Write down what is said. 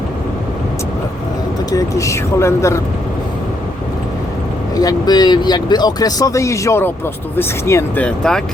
Takie jakiś Holender, jakby okresowe jezioro po prostu wyschnięte, tak?